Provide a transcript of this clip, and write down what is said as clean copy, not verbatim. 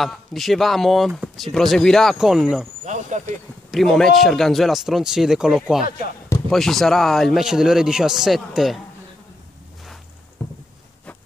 Dicevamo, si proseguirà con primo match Arganzuela Stronzete, eccolo qua. Poi ci sarà il match delle ore 17.